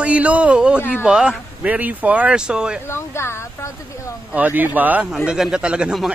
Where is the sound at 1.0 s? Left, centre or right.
Centre.